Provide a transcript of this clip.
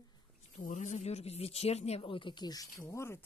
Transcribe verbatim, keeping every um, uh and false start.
Шторы задергивать. Вечерние. Ой, какие шторы.